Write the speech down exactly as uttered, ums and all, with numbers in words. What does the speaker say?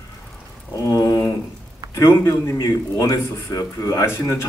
어, 대훈 배우님이 원했었어요. 그 아시는.